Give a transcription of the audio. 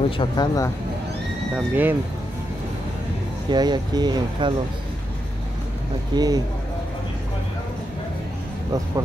Michoacana también que hay aquí en Jalos. Aquí los.